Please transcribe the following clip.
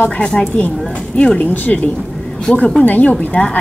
要开拍电影了，又有林志玲，我可不能又比她矮。